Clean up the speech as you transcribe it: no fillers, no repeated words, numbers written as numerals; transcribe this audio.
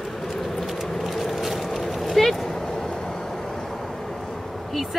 Sit. He